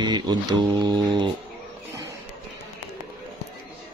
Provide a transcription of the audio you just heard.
Untuk.